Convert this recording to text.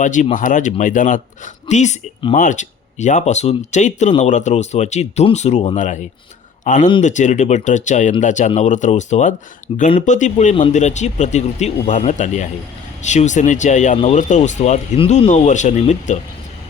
शिवाजी महाराज मैदानात 30 मार्च यापासून चैत्र नवरात्र उत्सवाची धूम सुरू होणार आहे. आनंद चॅरिटेबल ट्रस्टच्या यंदाच्या नवरात्र उत्सवात गणपतीपुळे मंदिराची प्रतिकृती उभारण्यात आली आहे. शिवसेनेच्या या नवरात्र उत्सवात हिंदू नववर्षानिमित्त.